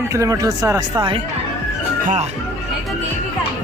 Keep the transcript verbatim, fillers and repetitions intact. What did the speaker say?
किलोमीटरचा रस्ता आहे हा.